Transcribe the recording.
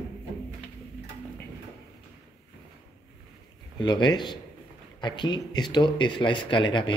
¿Lo ves? Aquí esto es la escalera.